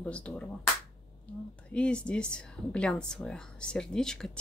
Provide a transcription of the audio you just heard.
Бы здорово. Вот. И здесь глянцевое сердечко.